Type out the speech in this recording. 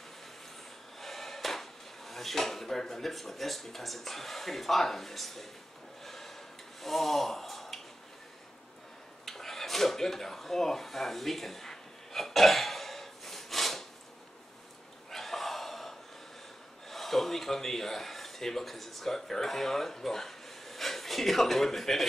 I shouldn't have burned my lips with this because it's pretty hot on this thing. Oh. I feel good now. Oh, I'm leaking. Don't leak on the table cuz it's got urethane on it. It will ruin the finish.